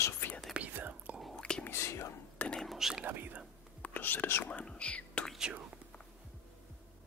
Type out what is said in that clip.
Filosofía de vida o qué misión tenemos en la vida, los seres humanos, tú y yo.